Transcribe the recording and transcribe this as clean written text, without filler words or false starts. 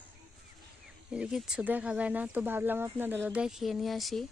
কিচ্ছু দেখা যায় না, তো ভাবলাম আপনাদেরও দেখিয়ে নিয়ে আসি।